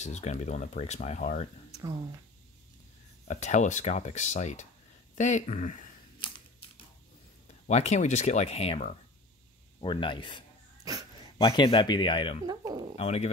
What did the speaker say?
This is going to be the one that breaks my heart. Oh. A telescopic sight. They... Why can't we just get, like, hammer or knife? Why can't that be the item? No. I want to give